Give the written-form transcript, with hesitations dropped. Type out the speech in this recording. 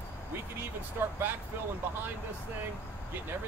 We could even start backfilling behind this thing, getting everything.